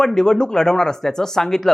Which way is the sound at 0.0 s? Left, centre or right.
Centre.